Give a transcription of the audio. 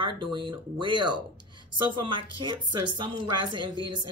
Are doing well. So for my Cancer, Sun, Moon, Rising, and Venus.